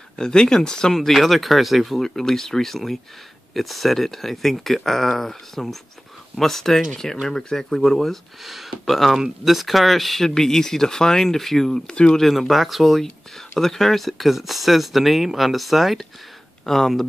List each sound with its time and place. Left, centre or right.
0.2 s speech: centre
0.9 s speech: centre
8.4 s speech: centre
11.9 s speech: centre
12.2 s speech: centre
13.0 s speech: centre